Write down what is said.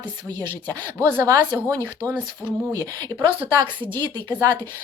Своє життя, бо за вас його ніхто не сформує. І просто так сидіти і казати.